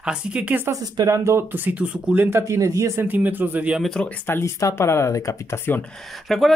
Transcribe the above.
Así que, ¿qué estás esperando? Si tu suculenta tiene 10 centímetros de diámetro, está lista para la decapitación. Recuerda